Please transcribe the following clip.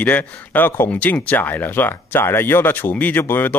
呢，那个孔径窄了，是吧？窄了以后它储密就不会多。